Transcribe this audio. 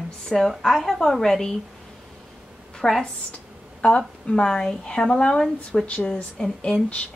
So I have already pressed up my hem allowance, which is an inch.